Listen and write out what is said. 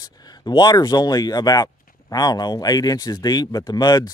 The water's only about, I don't know, 8 inches deep, but the mud's